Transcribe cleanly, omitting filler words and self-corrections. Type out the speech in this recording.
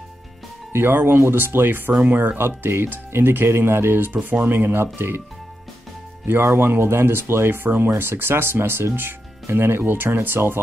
The R1 will display firmware update, indicating that it is performing an update. The R1 will then display firmware success message, and then it will turn itself